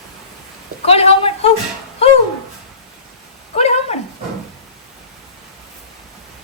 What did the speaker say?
ಕೋಳಿ ಹೋಮಣ್, how how, ಕೋಳಿ ಹೋಮಣ್.